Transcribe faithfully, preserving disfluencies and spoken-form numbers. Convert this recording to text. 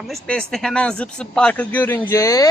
Beste hemen zıp zıp parkı görünce.